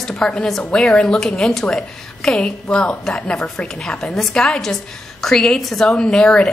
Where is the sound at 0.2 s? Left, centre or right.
Centre.